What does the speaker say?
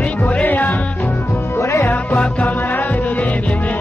Korea, Korea kwa camarade bien-aimé.